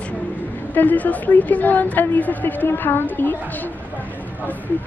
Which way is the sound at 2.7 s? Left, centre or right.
Left.